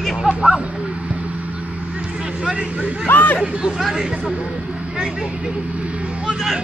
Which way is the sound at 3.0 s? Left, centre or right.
Left.